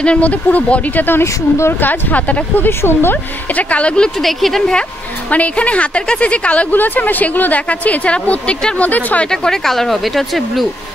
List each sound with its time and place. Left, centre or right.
0.0 s speech: left
1.2 s speech: left
1.8 s speech: left
2.8 s speech: left; by 4.1 s centre
4.2 s speech: centre
5.3 s speech: left
9.3 s speech: centre